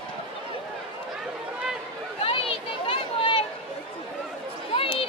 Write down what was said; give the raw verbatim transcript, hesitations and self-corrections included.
Go, Ethan, go, boy. Go, Ethan.